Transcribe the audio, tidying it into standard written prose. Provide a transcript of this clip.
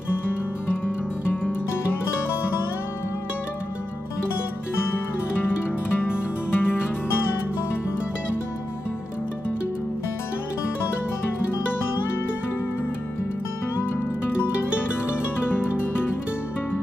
(no speech)